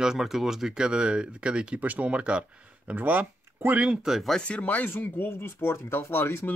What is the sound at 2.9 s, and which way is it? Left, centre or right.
Speech, right.